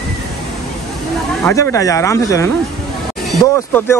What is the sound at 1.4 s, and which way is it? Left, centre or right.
Speech, centre.